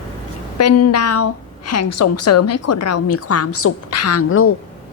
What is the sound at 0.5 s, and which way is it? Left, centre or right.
A woman's voice, left.